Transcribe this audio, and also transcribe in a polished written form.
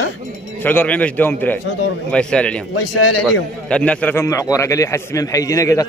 49 باش داهم الدراري. 49. الله يسهل عليهم. الله يسهل عليهم. هاد الناس راه فيهم معقوره، قال لي حس محيدينا قال.